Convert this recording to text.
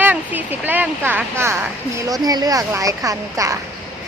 ง 40 แรงจ้ะค่ะ มีรถให้เลือกหลายคันจ้ะ